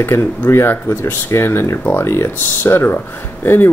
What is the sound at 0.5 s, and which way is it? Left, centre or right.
Speech, left.